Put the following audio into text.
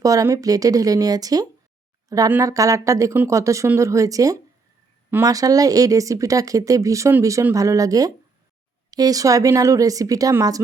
পর আমি প্লেটে ঢেলে নিয়েছি। রান্নার কালারটা দেখুন কত সুন্দর হয়েছে। মাশাআল্লাহ, এই রেসিপিটা খেতে ভীষণ ভীষণ ভালো লাগে। এই সয়াবিন আলুর রেসিপিটা মাছ।